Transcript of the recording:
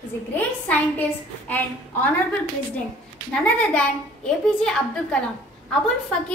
Is a great scientist and honorable president, none other than APJ Abdul Kalam. Abul Fakir.